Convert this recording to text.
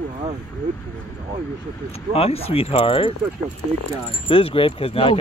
You are a good boy. Oh, you're such a strong Hi, guy. sweetheart. You're such a big guy. This is great because now I